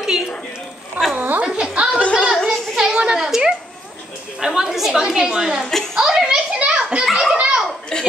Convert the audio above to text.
Aw. Oh my God, You want up here? I want the spunky one. Oh, they're making out! They're making out!